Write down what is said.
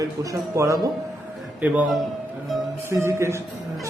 পোশাক পরাবো এবং শ্রীজিকে।